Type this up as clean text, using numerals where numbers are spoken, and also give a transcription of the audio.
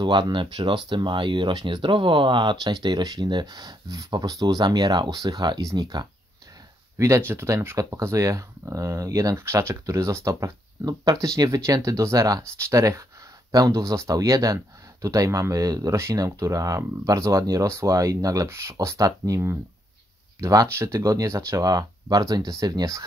Ładne przyrosty ma i rośnie zdrowo, a część tej rośliny po prostu zamiera, usycha i znika. Widać, że tutaj na przykład pokazuję jeden krzaczek, który został praktycznie wycięty do zera, z czterech pędów został jeden. Tutaj mamy roślinę, która bardzo ładnie rosła i nagle w ostatnim 2-3 tygodnie zaczęła bardzo intensywnie.